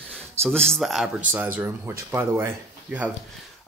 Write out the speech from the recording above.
So this is the average size room, which, by the way, you have